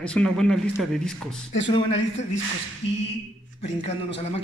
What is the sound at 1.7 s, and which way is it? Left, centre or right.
Speech, centre.